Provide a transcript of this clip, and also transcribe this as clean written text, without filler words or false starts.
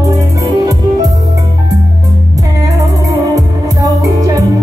Theo dấu chân.